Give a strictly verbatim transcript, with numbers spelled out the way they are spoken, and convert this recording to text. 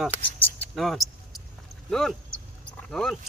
Nuhun. Nuhun. Nuhun.